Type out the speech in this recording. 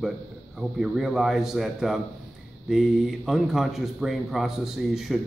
But I hope you realize that the unconscious brain processes should